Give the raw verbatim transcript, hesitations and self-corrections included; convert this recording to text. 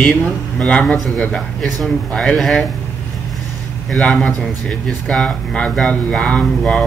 मलामत ज़दा इसम फ़ाइल है इलामत उनसे, जिसका मादा लाम वाव।